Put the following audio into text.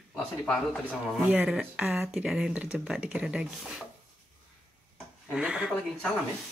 Langsung diparut tadi sama mama. Biar tidak ada yang terjebak dikira daging. Ini pakai apa lagi? Salam ya?